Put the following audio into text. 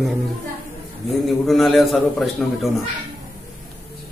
मी निवडून आल्यावर सर्व प्रश्न मिटवणार.